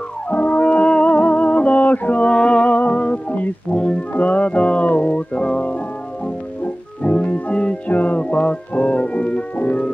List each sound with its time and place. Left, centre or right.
0.3 s music: left; by 4.0 s centre
4.1 s music: left
7.0 s music: left